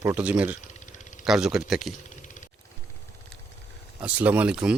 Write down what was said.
প্রোটোজিমের কার্যকারিতা কী? আসসালামু আলাইকুম।